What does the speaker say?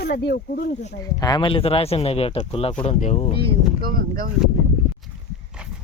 तुला देव कुठून ग बाया? आम्हाला तर राशन नाही भेटत, तुला कुठून देऊ? गहू.